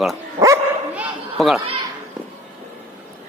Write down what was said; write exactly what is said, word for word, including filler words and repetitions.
पकड़। पकड़।